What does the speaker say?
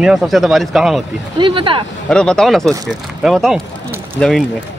दुनिया में सबसे ज़्यादा बारिश कहाँ होती है? नहीं पता। अरे बताओ ना सोच के। मैं बताऊँ? जमीन में।